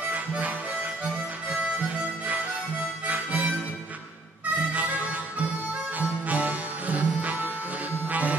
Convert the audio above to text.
(no speech)